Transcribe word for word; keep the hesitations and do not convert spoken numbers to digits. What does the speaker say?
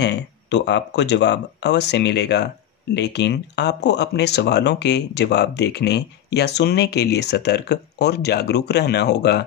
हैं तो आपको जवाब अवश्य मिलेगा, लेकिन आपको अपने सवालों के जवाब देखने या सुनने के लिए सतर्क और जागरूक रहना होगा।